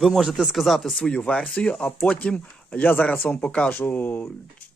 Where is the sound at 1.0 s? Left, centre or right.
Centre.